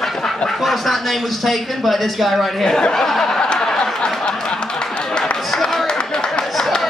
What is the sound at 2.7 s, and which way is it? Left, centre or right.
Speech, left.